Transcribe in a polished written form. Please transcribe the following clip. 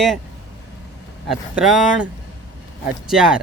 આ 3, આ 4.